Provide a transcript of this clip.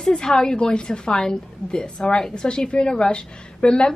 This is how you're going to find this, all right? Especially if you're in a rush. Remember.